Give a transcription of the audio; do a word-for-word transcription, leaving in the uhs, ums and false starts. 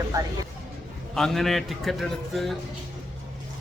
അങ്ങനെ ടിക്കറ്റ് എടുത്ത്.